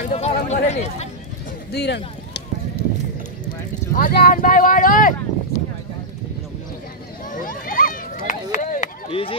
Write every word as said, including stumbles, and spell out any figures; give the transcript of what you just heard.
दुई रन। अझै भाइ वाइड। इजी।